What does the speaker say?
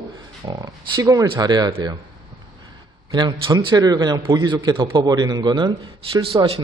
시공을 잘해야 돼요. 그냥 전체를 그냥 보기 좋게 덮어버리는 거는 실수하시는.